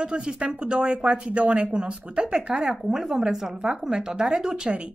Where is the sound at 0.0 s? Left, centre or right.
Centre.